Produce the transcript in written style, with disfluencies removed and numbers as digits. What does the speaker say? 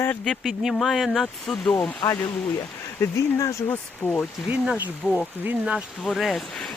Піднімає над судом. Алілуя! Він наш Господь, Він наш Бог, Він наш Творець.